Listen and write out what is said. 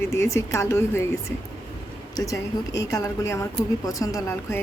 দিয়েছি, কালোই হয়ে গেছে। তো যাই হোক, এই কালারগুলি আমার খুবই পছন্দ, লাল খয়েরি।